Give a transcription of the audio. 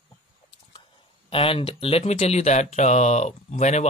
And let me tell you that whenever